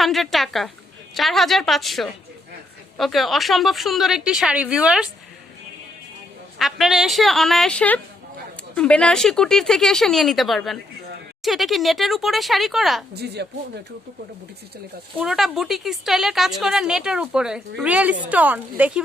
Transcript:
100 টাকা, 4500। ওকে, অসম্ভব সুন্দর একটি শাড়ি ভিউয়ার্স, আপনারা এসে অনায়াসে বেনারসি কুটির থেকে এসে নিয়ে নিতে পারবেন। এটা কি নেটের উপরে শাড়ি করা? জি আপু, নেটের উপর পুরোটা বুটিক সিস্টেমে কাজ। পুরোটা বুটিক স্টাইলের কাজ করা নেটের উপরে, রিয়েল স্টোন দেখি।